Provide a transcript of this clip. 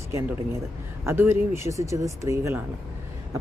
തുടങ്ങിയത്. അതുവരെയും വിശ്വസിച്ചത് സ്ത്രീകളാണ്.